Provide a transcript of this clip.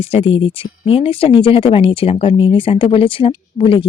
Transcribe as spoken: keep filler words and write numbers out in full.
দিয়ে দিচ্ছি। মেয়োনিজটা নিজের হাতে বানিয়েছিলাম, কারণ মেয়োনিজ আনতে বলেছিলাম, ভুলে গিয়ে।